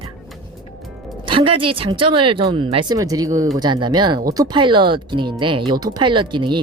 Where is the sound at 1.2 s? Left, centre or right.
Centre.